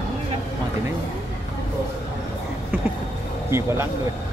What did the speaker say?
มาที่ไหน มีฝรั่งด้วย